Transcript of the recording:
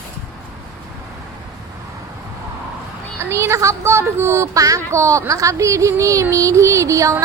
อันนี้นะครับก็คือปลากรอบนะครับที่ที่นี่มีที่เดียว